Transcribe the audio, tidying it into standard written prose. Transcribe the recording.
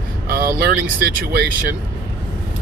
Learning situation.